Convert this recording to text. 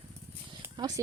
เอาสิ